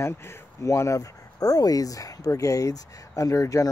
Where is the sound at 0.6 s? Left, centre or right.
Left.